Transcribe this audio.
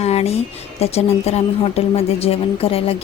आणि त्याच्यानंतर आम्ही हॉटेलमध्ये जेवण करायला.